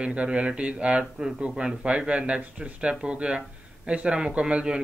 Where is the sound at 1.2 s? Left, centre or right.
Centre.